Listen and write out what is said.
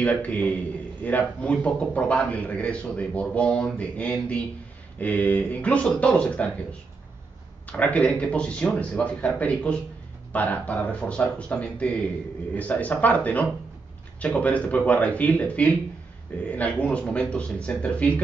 Que era muy poco probable el regreso de Borbón, de Endy, incluso de todos los extranjeros. Habrá que ver en qué posiciones se va a fijar Pericos para reforzar justamente esa parte, ¿no? Checo Pérez te puede jugar right field, left field, en algunos momentos el center field.